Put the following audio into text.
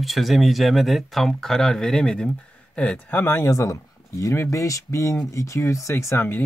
Çözemeyeceğime de tam karar veremedim. Evet, hemen yazalım. 25.281'i.